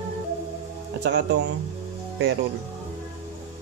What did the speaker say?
At saka tong ferrule.